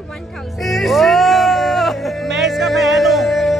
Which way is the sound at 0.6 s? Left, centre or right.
Centre.